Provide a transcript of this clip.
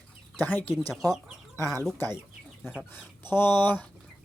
จะให้กินเฉพาะอาหารลูกไก่นะครับ พอ